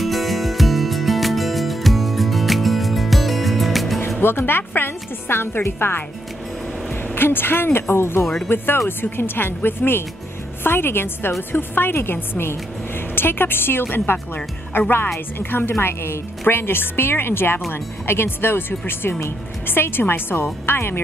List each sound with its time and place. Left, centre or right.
0.0 s music: centre
4.2 s a woman's voice: left
7.2 s a woman's voice: left